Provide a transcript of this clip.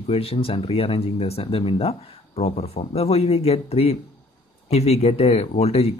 Equations and rearranging them in the proper form. Therefore, if we get a voltage